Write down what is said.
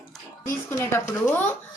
తీసుకునేటప్పుడు.